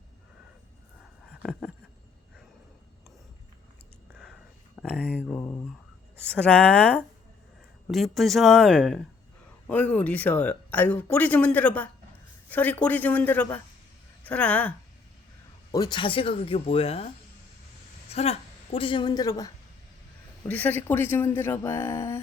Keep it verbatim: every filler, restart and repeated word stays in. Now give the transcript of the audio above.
아이고, 설아, 우리 이쁜 설. 어이구, 우리 설. 아이고, 꼬리 좀 흔들어봐. 설이 꼬리 좀 흔들어봐. 설아. 어이, 자세가 그게 뭐야? 설아, 꼬리 좀 흔들어봐. 우리 설이 꼬리 좀 흔들어봐.